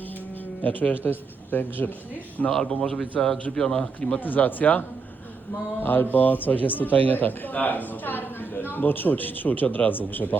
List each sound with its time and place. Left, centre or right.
0.6 s speech: left
2.5 s speech: centre
4.2 s speech: left